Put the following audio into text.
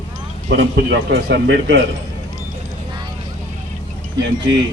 परमपूज्य डॉक्टर आंबेडकर यांची.